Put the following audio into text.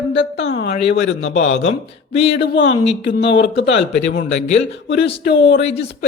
താഴെ വരുന്ന ഭാഗം വീട് വാങ്ങിക്കുന്നവർക്ക് താല്പര്യമുണ്ടെങ്കിൽ ഒരു സ്റ്റോറേജ്.